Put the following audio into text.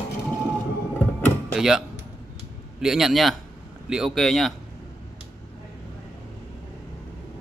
Được chưa? Đĩa nhận nha, đĩa ok nha.